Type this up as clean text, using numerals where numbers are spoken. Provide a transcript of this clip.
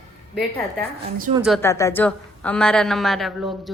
બેઠા હતા અને શું જોતા હતા? જો, અમારા ને અમારા બ્લોગ.